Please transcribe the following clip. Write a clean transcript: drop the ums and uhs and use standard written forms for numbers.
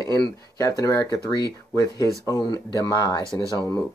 End Captain America 3 with his own demise in his own movie.